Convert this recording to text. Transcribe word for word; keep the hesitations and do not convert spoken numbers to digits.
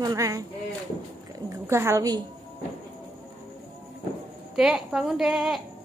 Ngono ae. Gugah Alwi. Dek, bangun, Dek.